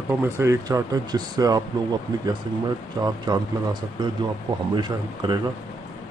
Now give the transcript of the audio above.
में से एक चार्ट है जिससे आप लोग अपनी गैसिंग में चार चांद लगा सकते हैं, जो आपको हमेशा हेल्प करेगा।